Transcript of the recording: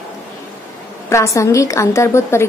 प्रासंगिक अंतर्भूत।